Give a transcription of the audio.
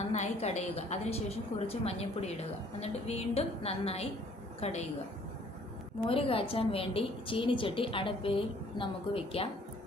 നന്നായി കടയുക. അതിനുശേഷം കുറച്ച് മഞ്ഞൾപ്പൊടി ഇടുക. എന്നിട്ട് വീണ്ടും നന്നായി കടയുക. മോര് കാച്ചാൻ വേണ്ടി ചീനിച്ചട്ടി അടപ്പയിൽ നമുക്ക് വയ്ക്കാം.